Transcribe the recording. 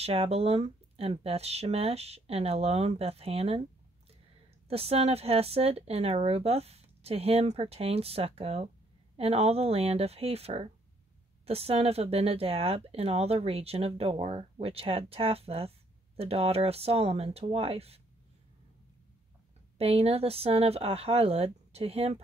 Shabalum, and Bethshemesh, and Elon Bethhanan. The son of Hesed in Arubboth, to him pertained Succoth, and all the land of Hepher. The son of Abinadab in all the region of Dor, which had Taphath, the daughter of Solomon, to wife. Baana the son of Ahilud, to him